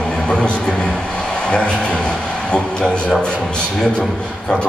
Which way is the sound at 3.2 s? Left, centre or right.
Left.